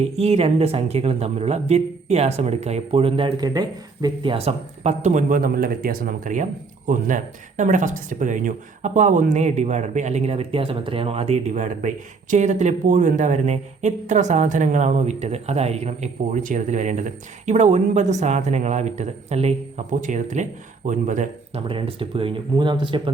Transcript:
ഈ രണ്ട് സംഖ്യകളും തമ്മിലുള്ള വ്യത്യാസം എടുക്കുക. എപ്പോഴും എന്താ എടുക്കേണ്ടത്? വ്യത്യാസം. 10ഉം 9ഉം തമ്മിലുള്ള വ്യത്യാസം നമുക്കറിയാം 1. നമ്മുടെ ഫസ്റ്റ് സ്റ്റെപ്പ് കഴിഞ്ഞു. അപ്പോൾ ആ 1 ഡിവൈഡഡ് ബൈ, അല്ലെങ്കിൽ ആ വ്യത്യാസം എത്രയാണോ അതേ ഡിവൈഡഡ് ബൈ ഛേദത്തിൽ എപ്പോഴും എന്താ വരുന്നത്? എത്ര സാധനങ്ങളാണോ വിറ്റത് അതായിരിക്കണം എപ്പോഴും ഛേദത്തിൽ വരേണ്ടത്. ഇവിടെ 9 സാധനങ്ങളാണ് വിറ്റത് അല്ലേ? അപ്പോൾ ഛേദത്തിൽ 9. നമ്മുടെ രണ്ട് സ്റ്റെപ്പ് കഴിഞ്ഞു. മൂന്നാമത്തെ സ്റ്റെപ്പ്.